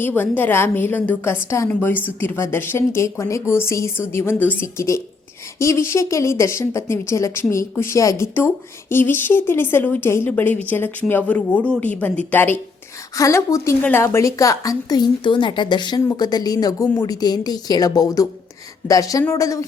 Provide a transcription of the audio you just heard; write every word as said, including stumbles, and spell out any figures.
ಒಂದರ ಮೇಲೊಂದು ಕಷ್ಟ ಅನುಭವಿಸುತ್ತಿರುವ ದರ್ಶನ್ಗೆ ಕೊನೆಗೂ ಸಿಹಿ ಸುದ್ದಿ ಒಂದು ಸಿಕ್ಕಿದೆ. ಈ ವಿಷಯ ಕೇಳಿ ದರ್ಶನ್ ಪತ್ನಿ ವಿಜಯಲಕ್ಷ್ಮಿ ಖುಷಿಯಾಗಿದ್ದು, ಈ ವಿಷಯ ತಿಳಿಸಲು ಜೈಲು ಬಳಿ ವಿಜಯಲಕ್ಷ್ಮಿ ಅವರು ಓಡೋಡಿ ಬಂದಿದ್ದಾರೆ. ಹಲವು ತಿಂಗಳ ಬಳಿಕ ಅಂತೂ ಇಂತೂ ನಟ ದರ್ಶನ್ ಮುಖದಲ್ಲಿ ನಗು ಮೂಡಿದೆ ಎಂದೇ ಹೇಳಬಹುದು. ದರ್ಶನ್ ನೋಡಲು.